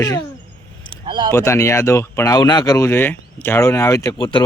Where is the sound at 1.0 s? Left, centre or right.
Centre.